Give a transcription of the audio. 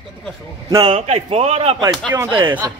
Não, cai fora, rapaz. Que onda é essa?